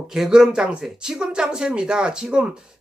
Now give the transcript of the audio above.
개그름 장세. 지금 장세입니다. 지금.